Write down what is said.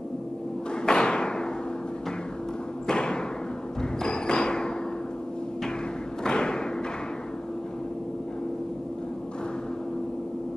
(no speech)